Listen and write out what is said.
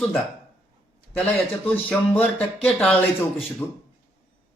सुद्धा त्याला याच्यातून 100% टाळलंय चौकशीतून.